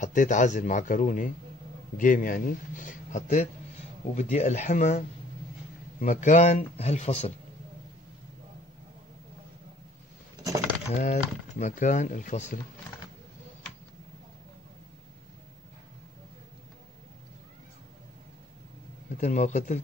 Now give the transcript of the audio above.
حطيت عازل معكرونة جيم يعني، حطيت وبدي ألحمها مكان هالفصل. هذا مكان الفصل. مثل ما قلت.